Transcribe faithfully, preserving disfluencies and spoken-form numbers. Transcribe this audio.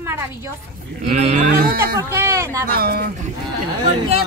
Maravilloso. Mm. No pregunte por qué nada. ¿Por qué?